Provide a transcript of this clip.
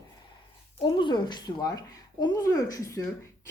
Omuz ölçüsü var. Omuz ölçüsü.